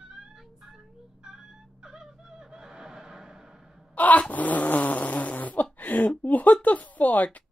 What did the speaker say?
I'm sorry. Ah! What the fuck?